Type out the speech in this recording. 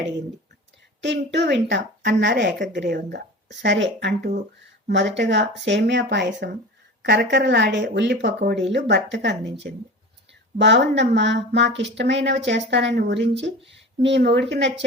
అడిగింది. తింటూ వింటాం అన్నారు ఏకగ్రీవంగా. సరే అంటూ మొదటగా సేమియా పాయసం, కరకరలాడే ఉల్లి పకోడీలు భర్తకు అందించింది. బావుందమ్మా, మాకిష్టమైనవి చేస్తానని ఊరించి నీ మొగుడికి నచ్చే.